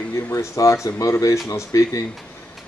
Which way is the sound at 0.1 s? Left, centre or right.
Left.